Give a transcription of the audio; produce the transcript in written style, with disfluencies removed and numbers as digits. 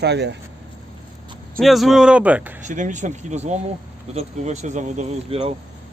Prawie. Niezły urobek. 70 kg złomu, dodatkowo jeszcze zawodowy uzbierał.